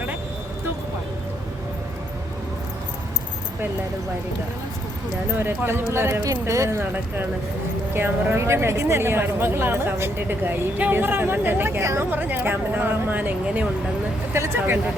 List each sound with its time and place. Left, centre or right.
5.4 s speech: right
7.9 s speech: right
11.8 s speech: right
12.1 s speech: right
14.3 s speech: right